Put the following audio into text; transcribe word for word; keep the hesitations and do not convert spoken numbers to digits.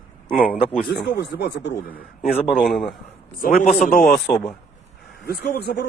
Ну, допустим. Військових знімати заборонено. Не заборонено. Ви Заборонено. Посадова особа. Військових заборонено.